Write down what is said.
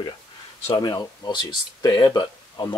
So I mean, obviously it's there, but I'm not